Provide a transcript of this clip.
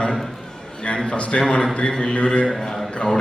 ഞാൻ ഫസ്റ്റ് ടൈമാണ് ഇത്രയും വലിയൊരു ക്രൗഡ്.